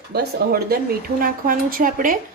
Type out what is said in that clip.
બસ હળદર મીઠું નાખવાનું છે આપણે.